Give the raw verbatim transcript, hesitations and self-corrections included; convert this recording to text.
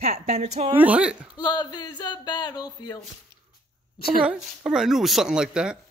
Pat Benatar. What? Love is a battlefield. All right. All right. I knew it was something like that.